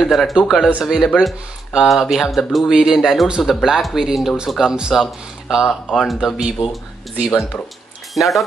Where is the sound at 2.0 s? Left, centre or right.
Centre.